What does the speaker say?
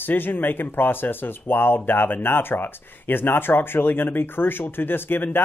Decision-making processes while diving nitrox. Is nitrox really going to be crucial to this given dive?